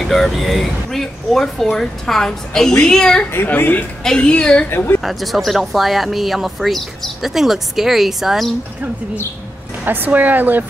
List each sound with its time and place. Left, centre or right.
0.0 s a woman's voice: centre
3.4 s a woman's voice: left
4.0 s a woman's voice: centre
4.6 s a woman's voice: left
5.0 s speech: centre
9.8 s a woman's voice: right